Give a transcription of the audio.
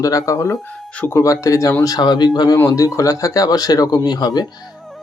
রাখা হলো। শুক্রবার থেকে যেমন স্বাভাবিকভাবে মন্দির খোলা থাকে আবার সেরকমই হবে।